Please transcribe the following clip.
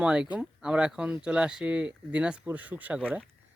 আলাইকুম। আমরা এখন চলে আসি দিনাজপুর সুখসাগরে।